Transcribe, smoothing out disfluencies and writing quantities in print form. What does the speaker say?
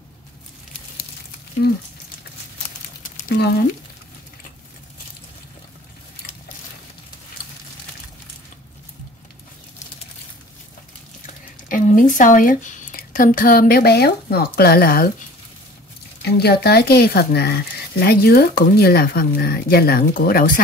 Ngon lắm. Ăn miếng xôi á, thơm thơm béo béo, ngọt lợ lợ. Ăn vô tới cái phần lá dứa cũng như là phần da lợn của đậu xanh.